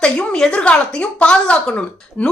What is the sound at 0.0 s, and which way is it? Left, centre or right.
A woman's voice, centre.